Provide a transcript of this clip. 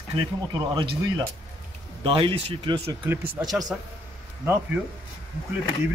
Klepe motoru aracılığıyla dahili sirkülasyon klepesini açarsak ne yapıyor? Bu klepe devri.